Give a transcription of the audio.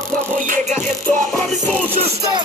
Pa bo yega e top. Pa mi soldiers.